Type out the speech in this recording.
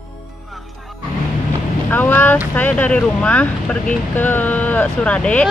Awal saya dari rumah pergi ke Surade.